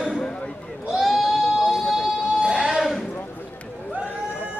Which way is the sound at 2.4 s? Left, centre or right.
Centre.